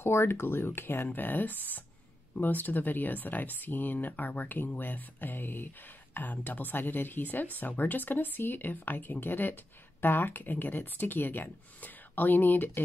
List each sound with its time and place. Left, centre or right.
0.0 s speech: left